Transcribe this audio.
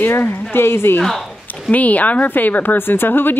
Daisy. No. Me, I'm her favorite person. So who would